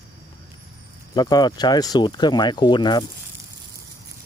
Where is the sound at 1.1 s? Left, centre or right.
Centre.